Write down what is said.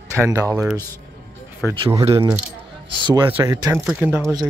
$10 for Jordan sweats right here. 10 freaking dollars.